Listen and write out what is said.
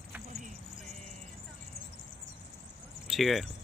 Sigue.